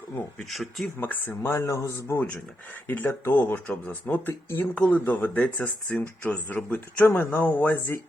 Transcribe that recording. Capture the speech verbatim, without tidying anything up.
Ну, відчуттів максимального збудження. І для того, щоб заснути, інколи доведеться з цим щось зробити. Що я маю на увазі?